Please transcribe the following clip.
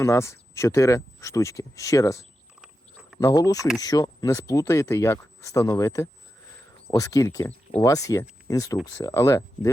У нас 4 штучки. Ще раз наголошую, що не сплутаєте, як встановити, оскільки у вас є інструкція. Але